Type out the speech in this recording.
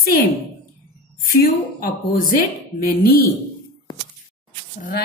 Same. Few opposite many.